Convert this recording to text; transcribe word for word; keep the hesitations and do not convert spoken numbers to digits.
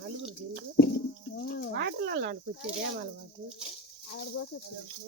నలుగురు తిండ్రు. వాటర్లలో వచ్చేది ఏం అలవాటు? ఆడ పోసి.